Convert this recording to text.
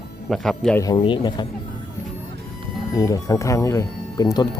นะครับ ใหญ่แห่งนี้นะครับ นี่เลยข้างๆนี่เลยเป็นต้นโพ